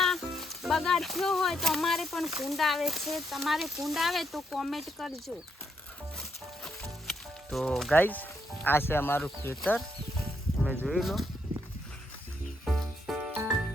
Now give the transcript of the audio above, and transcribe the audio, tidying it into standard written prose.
બગાડ થયો હોય તો અમારે પણ કુંડ આવે છે. તમારે કુંડ આવે તો કોમેન્ટ કરજો. તો ગાઈઝ, આ છે અમારું ખેતર, તમે જોઈ લો.